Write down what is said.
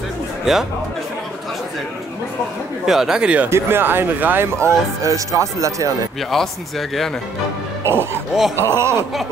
Ja? Ich finde eure Tasche sehr gut. Ja, danke dir. Gib mir einen Reim auf Straßenlaterne. Wir aßen sehr gerne. Oh. Oh. Oh.